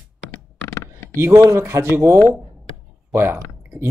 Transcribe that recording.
이거를 가지고 뭐야?